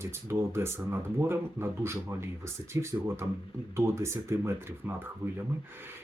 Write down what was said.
До Одеси над морем на дуже малій висоті, всього там до 10 метрів над хвилями.